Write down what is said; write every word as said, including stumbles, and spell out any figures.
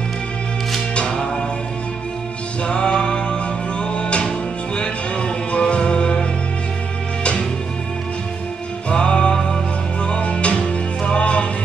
My sorrows with the words you borrowed from.